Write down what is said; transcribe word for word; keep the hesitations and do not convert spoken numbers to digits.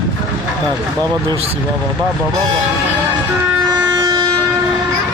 থাক বাবা ধরছি, বাবা বাবা বাবা।